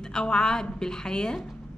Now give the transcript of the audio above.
أوعى بالحياة.